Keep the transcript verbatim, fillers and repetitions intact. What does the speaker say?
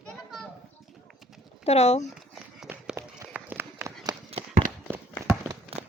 Tara.